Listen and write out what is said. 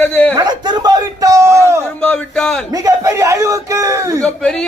மனம் திரும்பாவிட்டால் மிகப்பெரிய அழிவுக்கு மிகப்பெரிய.